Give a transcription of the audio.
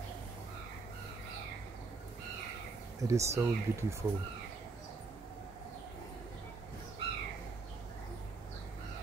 It is so beautiful.